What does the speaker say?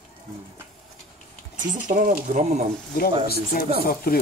Tuzu falan abi gramından. Gram bir sattırıyor.